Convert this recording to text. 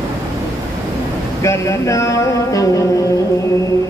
Cảnh đau tù.